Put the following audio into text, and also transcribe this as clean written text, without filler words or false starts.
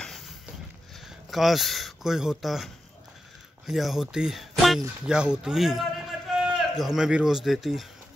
काश कोई होता या होती, नहीं, या होती जो हमें भी रोज़ देती।